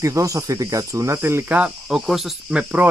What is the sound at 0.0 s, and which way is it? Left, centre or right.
Speech, right.